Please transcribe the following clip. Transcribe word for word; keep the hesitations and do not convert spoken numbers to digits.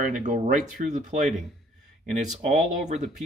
To go right through the plating, and it's all over the piece.